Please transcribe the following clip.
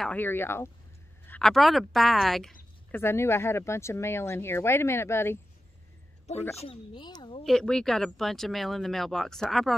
Out here, y'all. I brought a bag because I knew I had a bunch of mail in here. Wait a minute, buddy. Bunch of mail? We've got a bunch of mail in the mailbox. So I brought